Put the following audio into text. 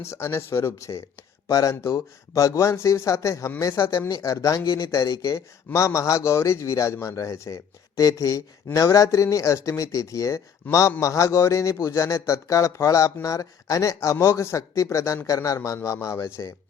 અને સ્વરૂપ છે, પરંતુ ભગવાન શિવ સાથે હંમેશા તેમની અર્ધાંગિની તરીકે મા મહાગૌરી જ વિરાજમાન રહે છે. તેથી નવરાત્રિની અષ્ટમી તિથિએ મા મહાગૌરીની પૂજાને તત્કાળ ફળ આપનાર અને અમોઘ શક્તિ પ્રદાન કરનાર માનવામાં આવે છે.